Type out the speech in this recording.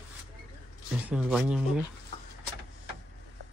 Este es el baño, miren.